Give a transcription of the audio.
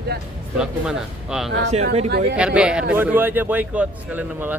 Pelaku mana? Oh, enggak. Si RB di boikot. RB. Dua-dua aja boikot sekalian malah.